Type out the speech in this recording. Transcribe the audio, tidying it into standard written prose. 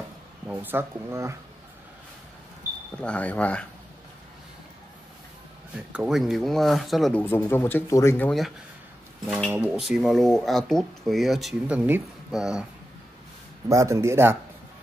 Màu sắc cũng rất là hài hòa. Đấy, cấu hình thì cũng rất là đủ dùng cho một chiếc touring các bác nhé. Là bộ Shimano Altus với 9 tầng nít và 3 tầng đĩa đạp.